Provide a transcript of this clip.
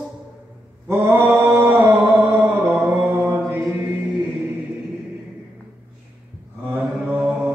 Fall on deep.